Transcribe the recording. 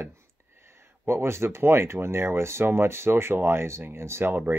What was the point when there was so much socializing and celebrating?